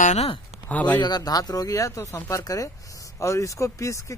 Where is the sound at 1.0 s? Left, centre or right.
Left.